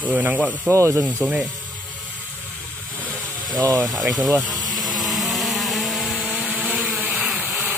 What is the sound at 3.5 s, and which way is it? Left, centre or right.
Speech, right.